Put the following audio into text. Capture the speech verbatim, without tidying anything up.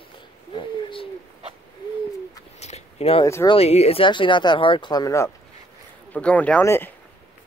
You know, it's really, it's actually not that hard climbing up. But going down it,